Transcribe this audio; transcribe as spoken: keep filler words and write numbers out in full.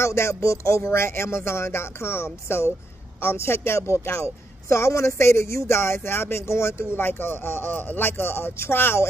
Out that book over at Amazon dot com. So um, check that book out. So I wanna say to you guys that I've been going through like a, a, a like a, a trial.